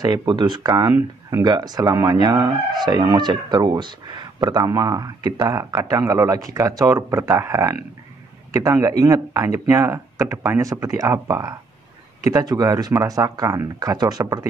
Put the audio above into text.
Saya putuskan enggak selamanya saya ngojek terus. Pertama, kita kadang kalau lagi gacor bertahan. Kita nggak ingat anyepnya ke depannya seperti apa. Kita juga harus merasakan gacor seperti